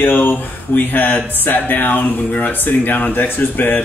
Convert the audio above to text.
We had sat down when we were sitting down on Dexter's bed.